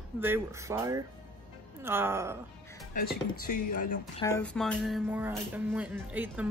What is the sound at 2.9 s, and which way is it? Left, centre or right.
Speech, left.